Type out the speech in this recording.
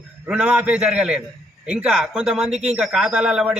రుణమాఫీ జరగలేదు. ఇంకా కొంతమందికి ఇంకా ఖాతాలలో పడి.